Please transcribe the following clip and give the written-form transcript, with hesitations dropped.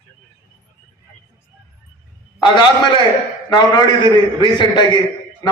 ಅದಾದ್ಮೇಲೆ ನಾವು ನೋಡಿದಿರಿ ರೀಸೆಂಟ್ ಆಗಿ.